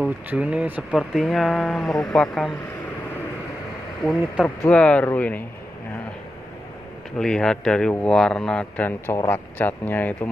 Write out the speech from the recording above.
7 ini sepertinya merupakan unit terbaru ini. Ya. Lihat dari warna dan corak catnya itu.